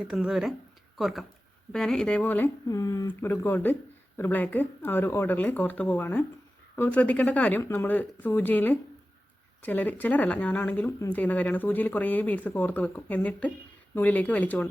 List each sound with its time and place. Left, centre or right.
0.0 s speech: centre